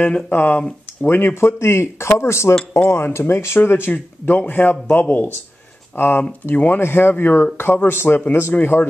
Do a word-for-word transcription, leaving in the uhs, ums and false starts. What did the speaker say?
And um, when you put the cover slip on, to make sure that you don't have bubbles, um, you want to have your cover slip, and this is gonna be hard.